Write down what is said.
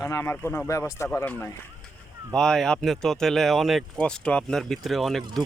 কারণ আমার কোনো ব্যবস্থা করার নাই। ভাই, আপনি তো তাহলে অনেক কষ্ট, আপনার ভিতরে অনেক দুঃখ।